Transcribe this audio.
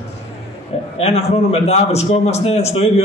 Ένα χρόνο μετά βρισκόμαστε στο ίδιο.